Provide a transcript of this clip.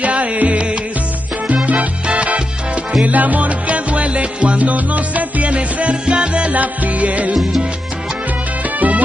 Es el amor que duele cuando no se tiene cerca de la piel. Como